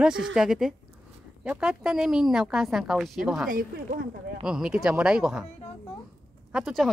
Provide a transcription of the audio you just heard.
ブラシしてあげて。よかったね、みんなお母さんかおいしいご飯。ゆっくりご飯食べよう。うん、みけちゃんもらいご飯。ハトちゃん。